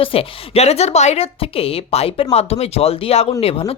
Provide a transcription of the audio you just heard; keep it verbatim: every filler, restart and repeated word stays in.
গ্যারেজের বাইরের থেকে পাইপের মাধ্যমে জল দিয়ে আগুন নেভানোর।